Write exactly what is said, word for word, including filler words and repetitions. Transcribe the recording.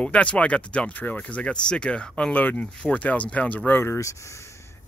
That's why I got the dump trailer, because I got sick of unloading four thousand pounds of rotors.